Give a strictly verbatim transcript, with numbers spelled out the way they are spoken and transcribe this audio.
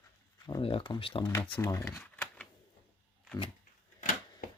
Ale jakąś tam moc mają. No.